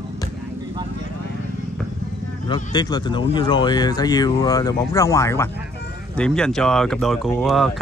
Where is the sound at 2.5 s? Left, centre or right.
Centre.